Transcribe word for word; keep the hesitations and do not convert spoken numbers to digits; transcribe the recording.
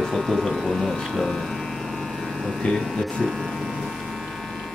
Photo for the owner as well. Okay, that's it.